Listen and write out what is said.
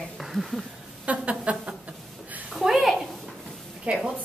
Quit! Okay, hold.